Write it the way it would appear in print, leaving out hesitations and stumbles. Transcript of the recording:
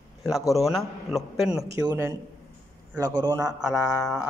La corona, los pernos que unen la corona a la